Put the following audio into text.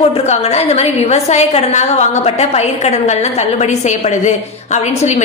போட்டிருக்காங்கன்னா, இந்த மாதிரி விவசாய கடனாக வாங்கப்பட்ட பயிர்க்கடன்கள்லாம் தள்ளுபடி செய்யப்படுது அப்படின்னு சொல்லி.